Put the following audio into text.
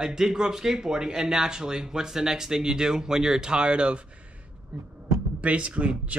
I did grow up skateboarding, and naturally, what's the next thing you do when you're tired of basically